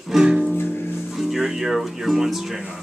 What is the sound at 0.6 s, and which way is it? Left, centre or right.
Music, left.